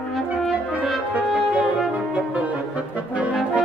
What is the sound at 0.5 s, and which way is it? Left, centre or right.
French horn, right.